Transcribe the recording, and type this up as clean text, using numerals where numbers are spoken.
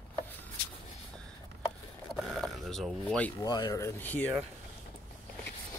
And there's a white wire in here.